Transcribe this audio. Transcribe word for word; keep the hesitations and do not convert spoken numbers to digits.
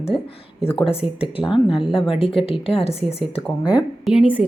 வந்து இது கூட சேர்த்துக்கலாம். நல்லா வடிகட்டிட்டு அரிசியை சேர்த்துக்கோங்க. பிரியாணி.